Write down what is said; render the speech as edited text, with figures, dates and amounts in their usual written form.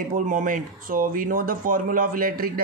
Dipole moment. So we know the formula of electric.